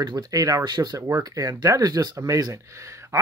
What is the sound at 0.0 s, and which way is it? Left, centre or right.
Speech, right.